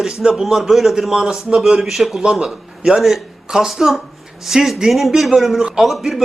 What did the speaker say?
İçerisinde bunlar böyledir manasında böyle bir şey kullanmadım. Yani kastım, siz dinin bir bölümünü alıp bir